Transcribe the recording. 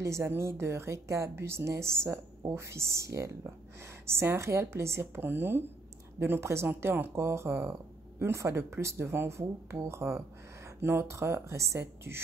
Les amis de Reka Business officiel. C'est un réel plaisir pour nous de nous présenter encore une fois de plus devant vous pour notre recette du jour.